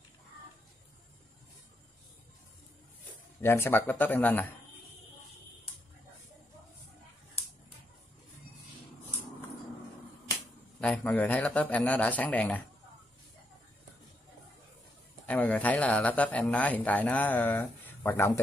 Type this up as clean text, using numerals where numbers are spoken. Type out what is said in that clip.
Giờ em sẽ bật laptop em lên nè. Đây, mọi người thấy laptop em nó đã sáng đèn nè. Đây, mọi người thấy là laptop em nó hiện tại nó hoạt động.